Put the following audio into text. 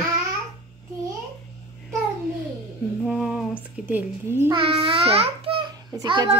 Nossa, que delícia. Esse aqui é de